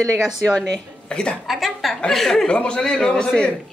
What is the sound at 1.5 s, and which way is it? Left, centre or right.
Speech, centre.